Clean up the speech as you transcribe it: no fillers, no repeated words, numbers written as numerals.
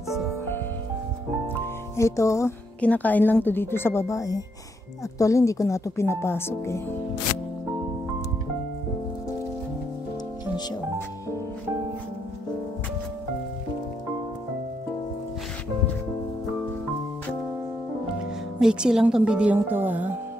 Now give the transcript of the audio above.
So, ito, kinakain lang to dito sa baba eh. Actually, hindi ko na to pinapasok eh. Ayan siya oh. Maiksi lang tong video to ah.